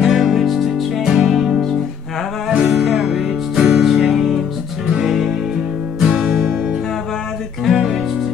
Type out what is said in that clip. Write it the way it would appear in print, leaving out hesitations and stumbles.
Courage to change? Have I the courage to change today? Have I the courage to